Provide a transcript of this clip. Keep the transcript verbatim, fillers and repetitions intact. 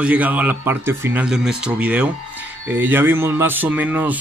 Hemos llegado a la parte final de nuestro video. Eh, ya vimos más o menos.